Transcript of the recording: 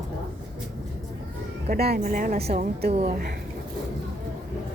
ก็ได้มาแล้วละสองตัว